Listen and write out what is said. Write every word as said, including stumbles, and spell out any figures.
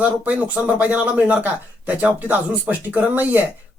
हजार रुपये नुकसान भरपाई देण्याला मिळणार का? त्याच्या बाबतीत अजून स्पष्टीकरण नाहीये.